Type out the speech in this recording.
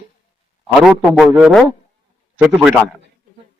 69 பேர் செத்து போயிட்டாங்க.